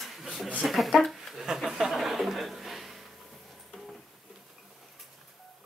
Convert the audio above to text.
시작할까?